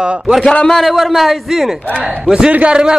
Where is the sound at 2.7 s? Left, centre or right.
Right.